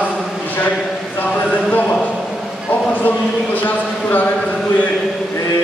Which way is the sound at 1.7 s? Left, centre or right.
Left.